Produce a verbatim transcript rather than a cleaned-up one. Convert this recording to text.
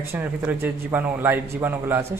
ভ্যাকসিনের ভিতরে যে জীবাণু, লাইভ জীবাণুগুলো আছে।